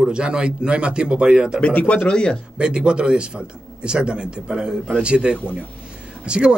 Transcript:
Ya no hay más tiempo para ir atrás. 24 días. 24 días faltan, exactamente, para el 7 de junio. Así que bueno.